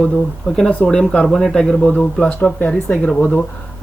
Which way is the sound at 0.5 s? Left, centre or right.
Centre.